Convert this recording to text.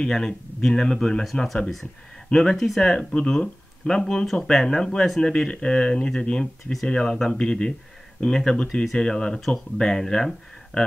Yəni dinləmə bölməsini aça bilsin. Növbəti isə budur. Mən bunu çox bəyənirəm. Bu əslində bir necə deyim, TV seriallardan biridir. Ümumiyyətlə bu TV serialları çox bəyənirəm.